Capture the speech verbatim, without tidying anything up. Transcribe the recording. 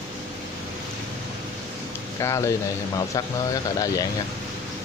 Cá ly này thì màu sắc nó rất là đa dạng nha.